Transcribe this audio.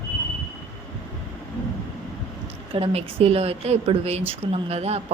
ఇక్కడ మిక్సీలో అయితే ఇప్పుడు వేయించుకున్నాం కదా.